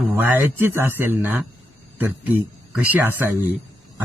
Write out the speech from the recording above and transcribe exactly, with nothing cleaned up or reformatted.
व्हायचीच असेल ना, तर ती कशी असावी?